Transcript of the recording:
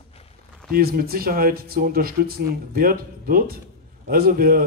Die es mit Sicherheit zu unterstützen wert wird. Also wer